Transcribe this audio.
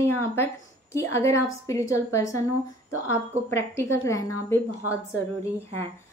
यहाँ पर कि अगर आप स्पिरिचुअल पर्सन हो तो आपको प्रैक्टिकल रहना भी बहुत ज़रूरी है।